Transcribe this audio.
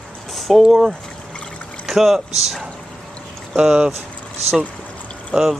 4 cups of